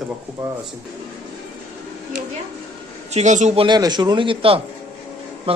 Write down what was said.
तम्बाकू पा असें। की हो गया? चिकन सूप उ'न्नै हले शुरू नहीं कीता।